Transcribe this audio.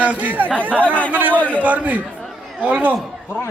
Evdî. Na min ê li parmî. Olmo.